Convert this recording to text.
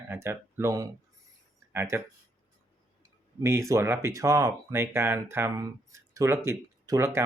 อาจจะ มีส่วนรับผิดชอบในการทำธุรกิจธุรกรรม